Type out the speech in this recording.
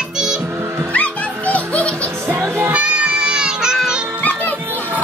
Dusty! Hi, Dusty! Hi, Dusty! Hi, Dusty!